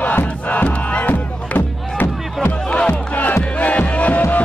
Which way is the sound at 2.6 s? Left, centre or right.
Left.